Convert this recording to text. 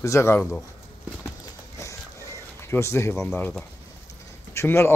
Bizə qarın doğub. Gör sizə heyvanları da. Kimlər